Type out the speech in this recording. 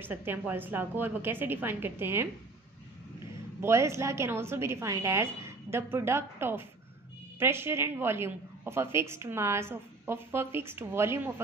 सकते हैं Boyle's law को, और वो कैसे डिफाइन करते हैं? Boyle's law can also be defined as the product of pressure and volume of a fixed mass of a fixed volume of a